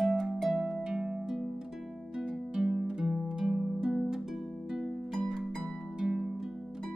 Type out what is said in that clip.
(no speech)